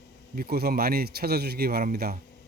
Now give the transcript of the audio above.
믿고서 많이 찾아주시기 바랍니다.